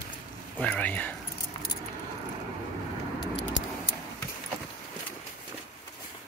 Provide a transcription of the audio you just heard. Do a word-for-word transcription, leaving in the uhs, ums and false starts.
Where are you?